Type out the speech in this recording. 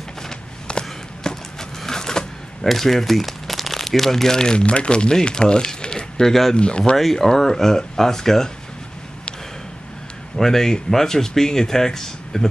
Next we have the Evangelion Micro Mini Plush. Here we got Rei or Asuka. When a monstrous being attacks in the